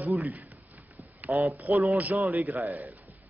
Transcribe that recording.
Voulu, en prolongeant les grèves,